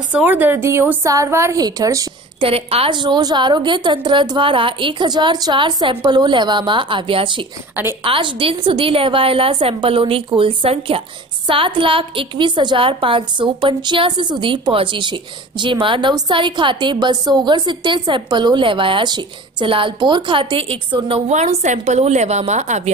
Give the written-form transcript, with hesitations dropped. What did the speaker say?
16 દર્દીઓ સારવાર હેઠળ છે. ત્યારે આજ રોજ આરોગ્ય તંત્ર દ્વારા 1004 સેમ્પલો લેવામાં આવ્યા છે અને આજ દિન સુધી લેવાયેલા સેમ્પલોની કુલ સંખ્યા 7,21,585 સુધી પહોંચી છે, જેમાં નવસારી ખાતે 269 સેમ્પલો લેવાયા છે. જલાલપોર ખાતે 199 સેમ્પલો લેવામાં આવ્યા.